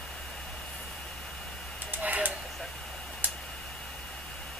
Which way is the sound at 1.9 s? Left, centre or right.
Right.